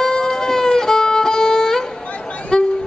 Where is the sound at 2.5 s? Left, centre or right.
Left.